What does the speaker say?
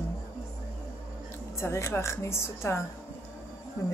צריך להכניס אותה.